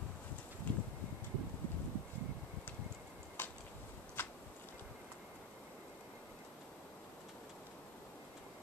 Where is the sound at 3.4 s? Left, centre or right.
Left.